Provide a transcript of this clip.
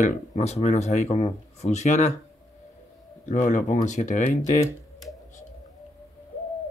Más o menos ahí cómo funciona. Luego lo pongo en 720.